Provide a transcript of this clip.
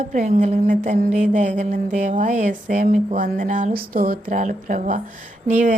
ప్రేమ కలిగిన తండ్రి, దయగలిగిన దేవా యేసయ్య, మీకు వందనాలు, స్తోత్రాలు ప్రభా. నీవే.